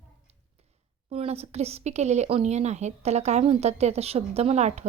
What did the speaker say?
पूर्ण असं क्रिस्पी केलेले ओनियन आहेत. त्याला काय म्हणतात ते आता शब्द मला आठवत.